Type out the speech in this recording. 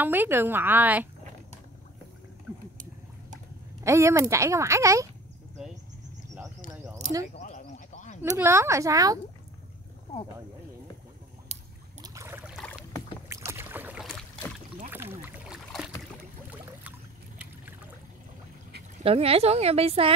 Không biết đường mò rồi. Ê, vậy mình chạy ra ngoài đi. Nước lớn rồi sao? Đừng nhảy xuống nha Bisa.